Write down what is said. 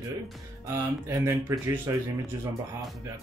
Do, and then produce those images on behalf of our